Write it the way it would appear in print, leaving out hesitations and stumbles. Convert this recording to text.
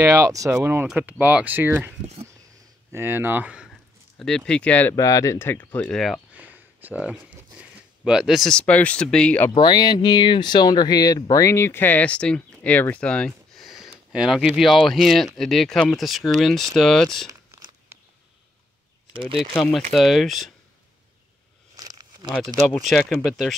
Out, so I went on and cut the box here, and I did peek at it, but I didn't take completely out. So, but this is supposed to be a brand new cylinder head, brand new casting, everything. And I'll give you all a hint, it did come with the screw-in studs. So it did come with those. I'll have to double check them, but they're